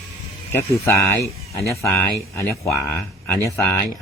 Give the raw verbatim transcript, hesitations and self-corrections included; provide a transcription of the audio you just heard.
ก็คือซ้าย อันเนี้ยซ้าย อันเนี้ยขวา อันเนี้ยซ้าย